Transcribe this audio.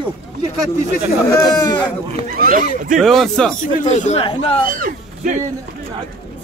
اللي قاد. ايوا. حنا.